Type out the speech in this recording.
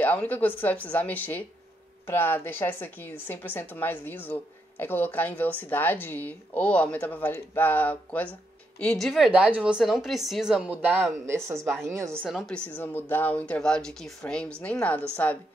A única coisa que você vai precisar mexer pra deixar isso aqui 100% mais liso é colocar em velocidade ou aumentar pra coisa. E de verdade você não precisa mudar essas barrinhas, você não precisa mudar o intervalo de keyframes, nem nada, sabe?